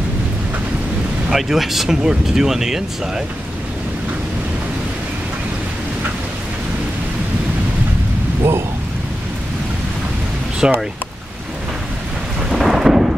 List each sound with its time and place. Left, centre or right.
1.3 s speech: centre
8.4 s a sound: right
10.6 s speech: centre
12.4 s thunder: centre